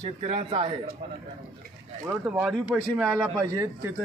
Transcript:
शेतकऱ्यांचा आहे. उलट वाढीव पैसे मिळायला पाहिजेत ते तर.